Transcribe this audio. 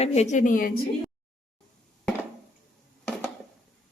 ভেজে নিয়েছি।